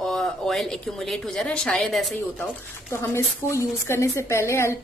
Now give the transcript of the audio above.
Oil accumulate हो जा रहा है, शायद ऐसा ही होता हो। तो हम इसको यूज करने से पहले आई